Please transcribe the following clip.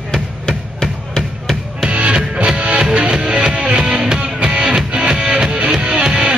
(no speech)